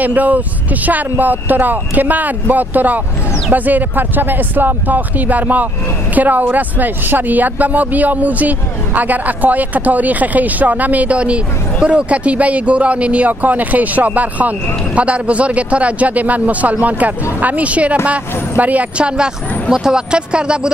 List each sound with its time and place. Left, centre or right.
0.0 s a man's voice: right
19.0 s speech: right